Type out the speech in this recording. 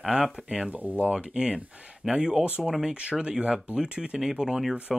App and log in. Now you also want to make sure that you have Bluetooth enabled on your phone.